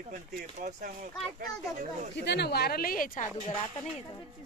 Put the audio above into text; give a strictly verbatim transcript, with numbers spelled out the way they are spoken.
पण ते पावसामुळे. तिथं ना वारं लई यायचं अगोदर, आता नाही येत.